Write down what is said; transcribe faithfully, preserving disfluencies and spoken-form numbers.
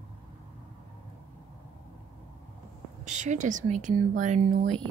You're just making a lot of noise.